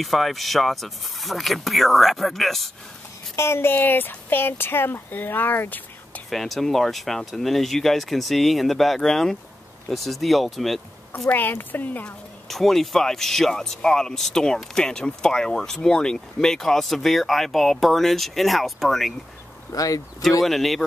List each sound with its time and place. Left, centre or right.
0.0 s speech: centre
3.3 s speech: left
6.3 s speech: centre
11.2 s speech: left
12.4 s speech: centre
19.7 s speech: left
20.4 s speech: centre